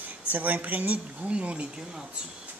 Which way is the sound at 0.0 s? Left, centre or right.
Right.